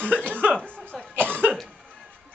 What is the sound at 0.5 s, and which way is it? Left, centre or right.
Cough, left.